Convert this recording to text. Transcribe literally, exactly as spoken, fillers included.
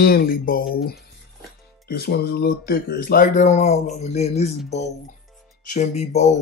Thinly bold. This one is a little thicker. It's like that on all of them. And then this is bold. Shouldn't be bold.